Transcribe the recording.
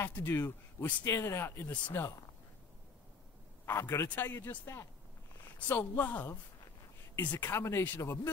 Have to do with standing out in the snow? I'm going to tell you just that. So love is a combination of a